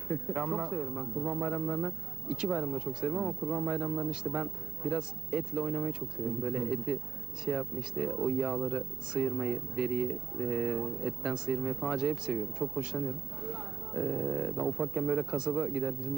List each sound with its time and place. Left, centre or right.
0.1 s a man's voice: centre
2.2 s speech: centre
2.5 s a man's voice: centre
2.8 s a man's voice: centre
3.1 s a man's voice: centre
11.6 s a man's voice: centre
15.3 s a man's voice: centre